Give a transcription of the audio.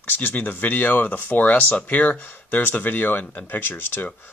Excuse me, the video of the 4S up here. There's the video and pictures too.